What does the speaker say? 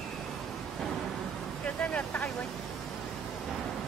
这咱这打药。